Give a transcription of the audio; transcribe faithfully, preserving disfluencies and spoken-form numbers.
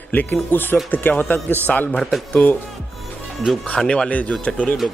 लेकिन उस वक्त क्या होता कि साल भर तक तो जो खाने वाले जो चटोरे लोग।